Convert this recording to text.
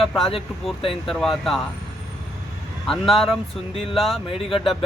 Project పూర్తయిన తర్వాత అన్నారం, సుందిళ్ల, మేడిగడ్డ.